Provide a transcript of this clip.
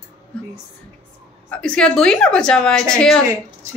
20। इसके बाद दो ही ना बचा हुआ है, 6।